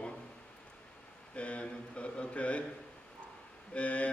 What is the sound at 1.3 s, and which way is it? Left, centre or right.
A man's voice, left.